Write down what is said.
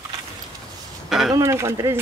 Pero no lo encontré.